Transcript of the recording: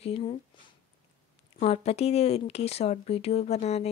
हूँ। और पतिदेव इनकी शॉर्ट वीडियो बना रहे।